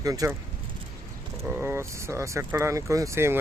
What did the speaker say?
కొంచెం సెట్ అవడానికి కొంచెం సేమ్.